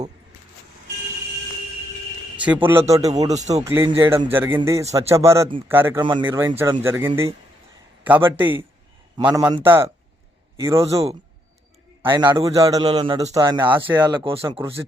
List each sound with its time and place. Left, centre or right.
2.3 s a man's voice: centre
10.8 s a man's voice: right